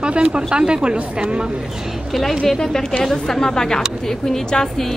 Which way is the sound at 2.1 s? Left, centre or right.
Centre.